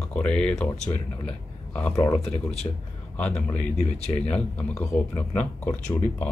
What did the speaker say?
കുറേ തോട്ട്സ് വരുന്നുണ്ടാവും അല്ലേ ആ പ്രോബ്ലത്തിനെ കുറിച്ച്. അത് നമ്മൾ എഴുതി വെച്ച് കഴിഞ്ഞാൽ നമുക്ക് ഹോപ്പനോപ്പന കുറച്ചുകൂടി.